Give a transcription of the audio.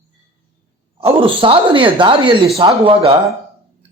ಅವರು ಸಾಧನೆಯ ದಾರಿಯಲ್ಲಿ ಸಾಗುವಾಗ.